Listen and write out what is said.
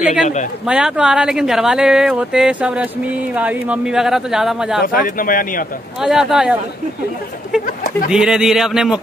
लेकिन मजा तो आ रहा है, लेकिन घर वाले होते सब, रश्मि भाभी मम्मी वगैरह, तो ज्यादा मजा आता। इतना मजा नहीं आता। आ जाता, आ जाता। धीरे धीरे अपने।